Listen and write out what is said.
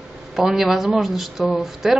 Вполне возможно, что в